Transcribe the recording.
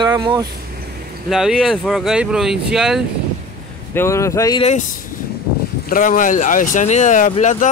Mostramos la vía del ferrocarril provincial de Buenos Aires, ramal Avellaneda de la Plata.